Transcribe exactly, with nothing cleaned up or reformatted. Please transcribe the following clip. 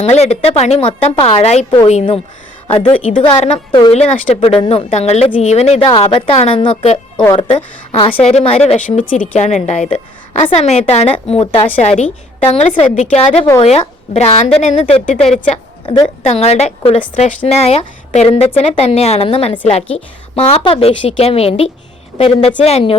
തങ്ങളെടുത്ത പണി മൊത്തം പാഴായി പോയിന്നും അത് ഇത് കാരണം തൊഴിൽ നഷ്ടപ്പെടുന്നു, തങ്ങളുടെ ജീവന് ഇത് ആപത്താണെന്നൊക്കെ ഓർത്ത് ആശാരിമാർ വിഷമിച്ചിരിക്കുകയാണ് ഉണ്ടായത്. ആ സമയത്താണ് മൂത്താശാരി തങ്ങൾ ശ്രദ്ധിക്കാതെ പോയ ഭ്രാന്തനെന്ന് തെറ്റിദ്ധരിച്ച അത് തങ്ങളുടെ കുലശ്രേഷ്ഠനായ പെരുന്തച്ഛനെ തന്നെയാണെന്ന് മനസ്സിലാക്കി മാപ്പ് അപേക്ഷിക്കാൻ വേണ്ടി പെരുന്തച്ഛനെ അന്വേഷിച്ച്.